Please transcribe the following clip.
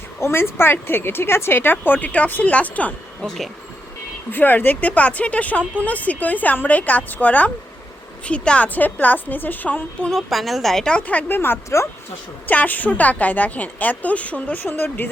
Women's park থেকে, ঠিক আছে? এটা কোটি টপসের last on. Okay sure, দেখতে পাচ্ছেন এটা সম্পূর্ণ সিকোয়েন্সে আমরাই কাজ করা, ফিতা আছে, প্লাস নিচে সম্পূর্ণ প্যানেল দেয়। এটাও থাকবে মাত্র 400 টাকায়। দেখেন এত সুন্দর সুন্দর।